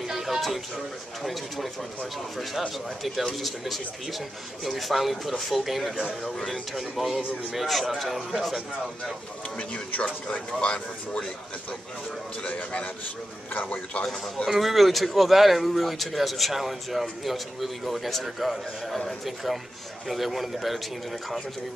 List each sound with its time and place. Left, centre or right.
0.0 s a sound: centre
1.2 s speech: centre
3.3 s speech: centre
6.2 s a man's voice: centre
6.7 s speech: centre
10.3 s speech: left
12.4 s speech: left
13.5 s a man's voice: left
14.0 s a man's voice: centre
14.5 s speech: centre